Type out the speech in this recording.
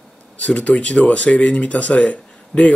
すると一同は聖霊に満たされ、霊が